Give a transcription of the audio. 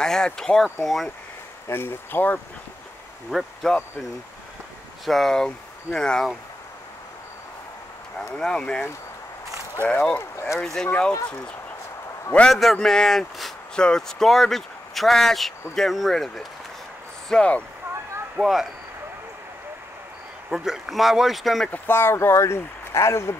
I had tarp on it, and the tarp ripped up, and so, you know, I don't know, man. Well, everything else is weather, man. So it's garbage, trash, we're getting rid of it. So, what? My wife's gonna make a flower garden out of the